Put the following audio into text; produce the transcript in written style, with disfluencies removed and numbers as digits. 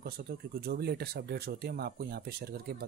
कर सकते हो, क्योंकि जो भी लेटेस्ट अपडेट्स होती है मैं आपको यहाँ पे शेयर करके।